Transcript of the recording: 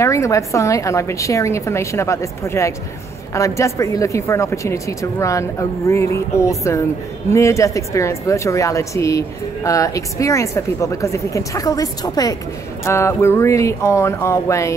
Sharing the website, and I've been sharing information about this project, and I'm desperately looking for an opportunity to run a really awesome near-death experience, virtual reality experience for people, because if we can tackle this topic, we're really on our way.